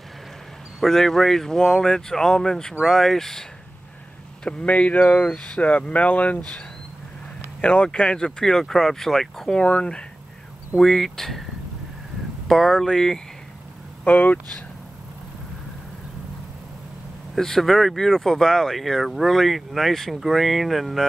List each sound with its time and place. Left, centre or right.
0.7 s speech: centre
4.5 s speech: left
4.9 s speech: left
7.6 s speech: left
9.6 s speech: left
10.8 s speech: centre
12.4 s speech: centre
14.0 s speech: left
17.4 s speech: centre